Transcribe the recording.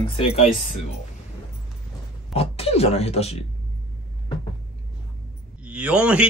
正解数を。合ってんじゃない？下手し。4ヒ。